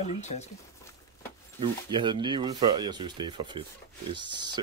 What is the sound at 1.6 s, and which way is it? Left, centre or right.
Speech, centre.